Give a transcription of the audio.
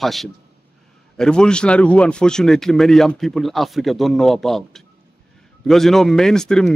Passion. A revolutionary who unfortunately many young people in Africa don't know about. Because, you know, mainstream